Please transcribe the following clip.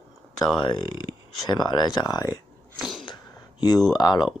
就係車牌咧，就係UR。